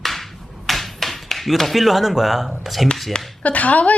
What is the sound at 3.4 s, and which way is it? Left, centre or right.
Speech, left.